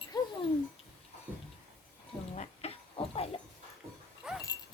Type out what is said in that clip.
ลงละอ่ะโอ้ไปแล้ว